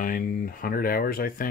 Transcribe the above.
900 hours, I think.